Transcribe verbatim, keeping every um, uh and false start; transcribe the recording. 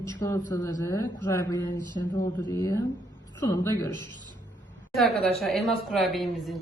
Çikolataları kurabiyelerin içine doldurayım. Sunumda görüşürüz. Evet arkadaşlar, elmas kurabiyemizin